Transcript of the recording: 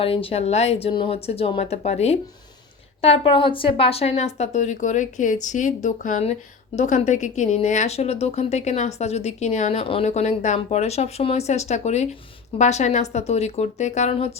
ইনশাল্লাহ, এই জন্য হচ্ছে জমাতে পারি। তারপর হচ্ছে বাসায় নাস্তা তৈরি করে খেয়েছি, দোকান দোকান থেকে কিনি নেই। আসলে দোকান থেকে নাস্তা যদি কিনে আনে অনেক অনেক দাম পড়ে। সব সময় চেষ্টা করি বাসায় নাস্তা তৈরি করতে, কারণ হচ্ছে।